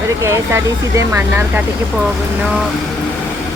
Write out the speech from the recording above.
ഒരു KSRTC ഇതേ മണ്ണാർക്കാട്ടേക്ക് പോകുന്നു.